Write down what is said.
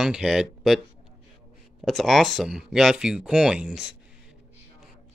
Head, but that's awesome. We got a few coins.